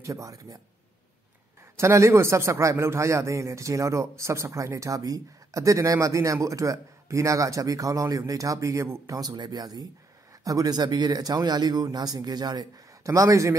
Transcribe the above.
ဖြစ်ပါတယ်ခင်ဗျ။ Channel လေးကို Subscribe မလုပ်ထားရသေးရင်လည်းတစ်ချိန်လောက်တော့ Subscribe နှိပ်ထားပြီးအသစ်တင်တိုင်းမှာသိနိုင်ဖို့အတွက်ဘေးနားကအချက်ပေးခေါင်းလောင်းလေးကိုနှိပ်ထားပေးခဲ့ဖို့တောင်းဆိုလိုက်ပါရစေ။အခုတင်ဆက်ပေးခဲ့တဲ့အကြောင်းအရာလေးကိုနားဆင်ခဲ့ကြတဲ့ဓမ္မမိတ်ဆွေ